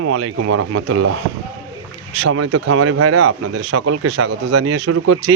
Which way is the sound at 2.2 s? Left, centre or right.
Right.